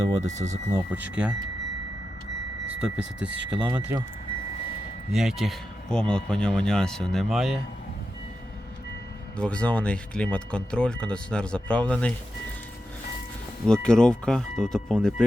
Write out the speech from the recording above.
Заводиться за кнопочки. 150 тисяч кілометрів. Ніяких помилок по ньому, нюансів немає. Двохзонний клімат-контроль, кондиціонер заправлений. Блокировка, тобто повний привід.